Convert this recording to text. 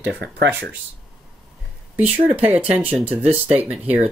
Different pressures. Be sure to pay attention to this statement here.